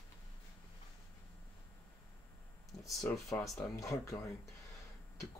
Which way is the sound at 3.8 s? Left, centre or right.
Left.